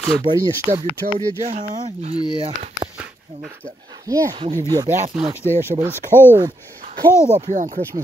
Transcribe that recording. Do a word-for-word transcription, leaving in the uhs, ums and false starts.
There, buddy, you stubbed your toe, did you? Huh? Yeah. Look at that. Yeah, we'll give you a bath the next day or so, but it's cold. Cold up here on Christmas.